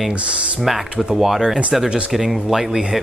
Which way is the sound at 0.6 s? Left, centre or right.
Centre.